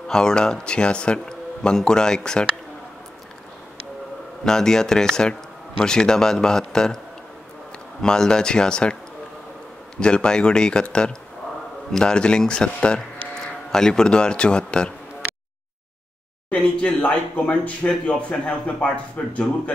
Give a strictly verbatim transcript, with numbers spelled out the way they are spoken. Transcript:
हावड़ा छियासठ, बंकुरा इकसठ, नादिया तिरसठ, मुर्शिदाबाद बहत्तर, मालदा छियासठ, जलपाईगुड़ी इकहत्तर, दार्जिलिंग सत्तर, अलीपुरद्वार चौहत्तर। के नीचे like, comment, share की ऑप्शन है, उसमें पार्टिसिपेट जरूर करें।